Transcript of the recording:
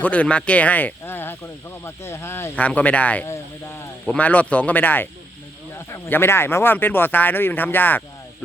คนอื่นมาแก้ให้ เออให้คนอื่นเขาก็มาแก้ให้ ทำก็ไม่ได้ เออไม่ได้ ผมมารอบสองก็ไม่ได้ ยังไม่ได้มาเพราะว่ามันเป็นบ่อทรายนะพี่มันทำยาก ใช่